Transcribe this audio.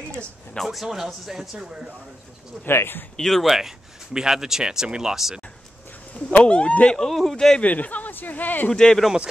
No. Put someone else's answer where ours was. Hey, either way, we had the chance and we lost it. Oh, David. That's almost your head. Oh, David almost.